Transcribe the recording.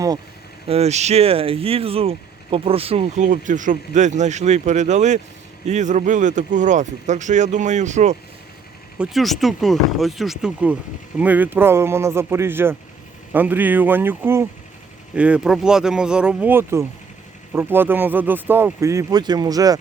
Ще гільзу попрошу хлопців, щоб десь знайшли і передали, і зробили таку графіку. Так що я думаю, що оцю штуку ми відправимо на Запоріжжя Андрію Іванюку, проплатимо за роботу, проплатимо за доставку і потім вже.